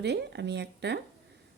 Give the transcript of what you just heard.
আমি একটা।